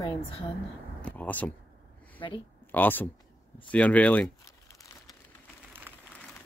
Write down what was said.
Brains, hun. Awesome. Ready? Awesome. It's the unveiling.